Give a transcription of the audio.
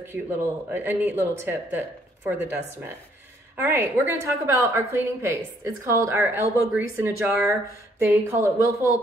Cute little, a neat little tip that for the dust mitt. All right, we're gonna talk about our cleaning paste. It's called our elbow grease in a jar. They call it Wilful.